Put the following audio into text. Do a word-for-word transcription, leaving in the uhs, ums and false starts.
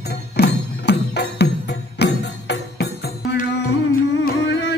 মৰমৰ।